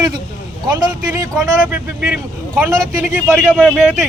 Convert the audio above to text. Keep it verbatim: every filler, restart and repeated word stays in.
కొండలు తిని కొండలు మీరు కొండలు తినిగి పరిగా మేమైతే.